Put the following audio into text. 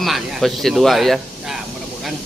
Aman ya. Posisi 2 ya. Ya, mudah-mudahan.